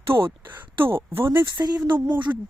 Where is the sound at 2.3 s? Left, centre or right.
Right.